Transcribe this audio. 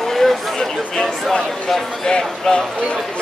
You really wanna cut that rug.